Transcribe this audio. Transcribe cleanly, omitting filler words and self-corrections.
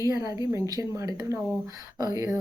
ಕ್ಲಿಯರಾಗಿ ಮೆನ್ಷನ್ ಮಾಡಿದ್ರು ನಾವು.